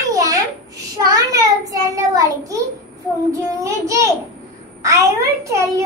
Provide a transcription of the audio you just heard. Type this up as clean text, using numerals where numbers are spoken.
I am Sean Alexander Varkey from Junior Jade. I will tell you.